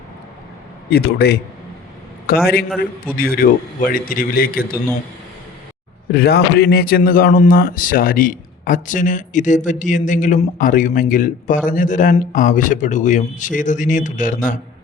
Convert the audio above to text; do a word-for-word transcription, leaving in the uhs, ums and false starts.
ഇതോടെ കാര്യങ്ങൾ പുതിയൊരു വഴിത്തിരിവിലേക്കെത്തുന്നു. രാഹുലിനെ ചെന്ന് കാണുന്ന ശാരി അച്ഛന് ഇതേപ്പറ്റി എന്തെങ്കിലും അറിയുമെങ്കിൽ പറഞ്ഞു തരാൻ ആവശ്യപ്പെടുകയും ചെയ്തതിനെ തുടർന്ന്.